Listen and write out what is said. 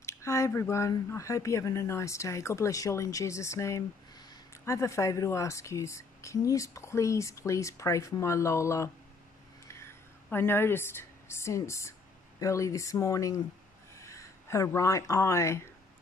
Hi everyone, I hope you're having a nice day. God bless you all in Jesus' name. I have a favour to ask you. Can you please, please pray for my Lola? I noticed since early this morning her right eye.